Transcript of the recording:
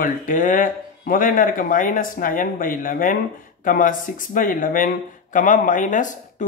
முதல் என்ன இருக்குது? -9 by 11 comma 6 by 11 comma minus 2.